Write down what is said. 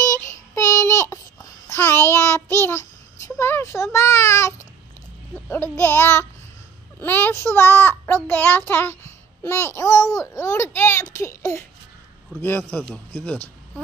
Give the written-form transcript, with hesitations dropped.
मैंने खाया पीना, सुबह सुबह उड़ गया। मैं सुबह उड़ गया था, मैं वो उड़ गया फिर। उड़ गया था तो किधर?